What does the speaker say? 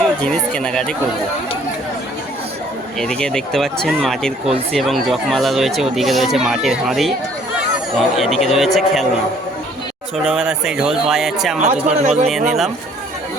জিনিস কেনাকাটি করব। এদিকে দেখতে পাচ্ছেন মাটির কলসি এবং জগমালা রয়েছে, ওদিকে রয়েছে মাটির হাঁড়ি এবং এদিকে রয়েছে খেলনা। ছোটোবেলার সেই ঢোল পাওয়া যাচ্ছে, আমরা দুটো ঢোল নিয়ে নিলাম।